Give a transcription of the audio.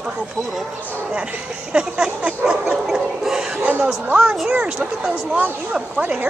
Typical poodle. And those long ears. Look at those long, you have quite a hair.